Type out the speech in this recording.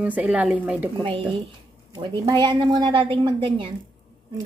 Yung sa ilalim may dukot. May, o di ba hayaan na muna natin magganyan.